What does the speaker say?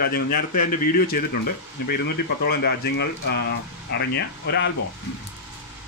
രാജ്യങ്ങൾ നേരത്തെ അതിന്റെ വീഡിയോ ചെയ്തിട്ടുണ്ട്. ഇപ്പോൾ 210ഓളം രാജ്യങ്ങൾ അടങ്ങിയ ഒരു ആൽബം.